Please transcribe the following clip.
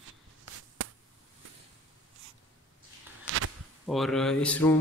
और इस रूम।